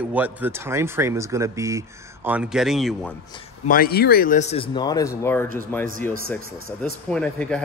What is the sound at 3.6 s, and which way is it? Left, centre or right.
Speech, left.